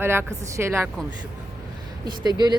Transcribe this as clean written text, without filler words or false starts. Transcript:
Alakasız şeyler konuşup işte göle.